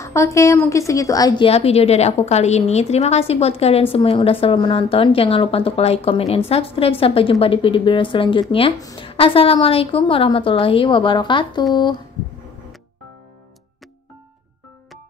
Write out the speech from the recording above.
Oke, mungkin segitu aja video dari aku kali ini. Terima kasih buat kalian semua yang udah selalu menonton. Jangan lupa untuk like, comment, and subscribe. Sampai jumpa di video-video selanjutnya. Assalamualaikum warahmatullahi wabarakatuh.